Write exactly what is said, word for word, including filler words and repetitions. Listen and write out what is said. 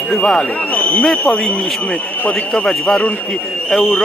Bywali. My powinniśmy podyktować warunki Europie.